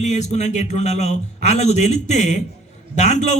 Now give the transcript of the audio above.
చేసుకున్నాక ఎట్లుండాలో వాళ్ళకు తెలిస్తే దాంట్లో.